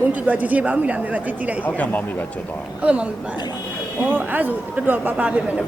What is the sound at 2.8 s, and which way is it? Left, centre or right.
Speech, centre.